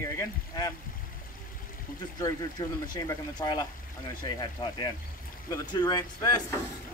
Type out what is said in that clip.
Here again. We've just driven the machine back on the trailer. I'm going to show you how to tie it down. We've got the two ramps first.